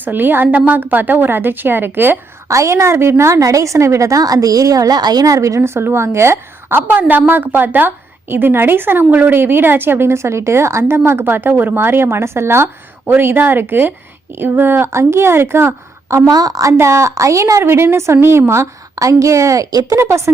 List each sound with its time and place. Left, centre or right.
0.0 s a woman's voice: right
2.5 s a woman's voice: right